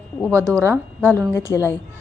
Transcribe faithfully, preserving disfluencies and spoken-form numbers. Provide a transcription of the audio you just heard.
उभा दोरा घालून घेतलेला आहे.